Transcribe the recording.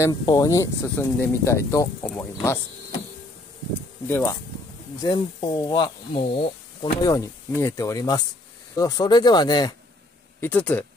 前方に進んでみたいと思います。では、前方はもうこのように見えております。それではね、5つ。